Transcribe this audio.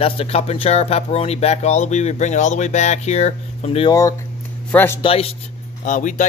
That's the Cup and Char pepperoni back all the way. We bring it all the way back here from New York. Fresh diced. We dice.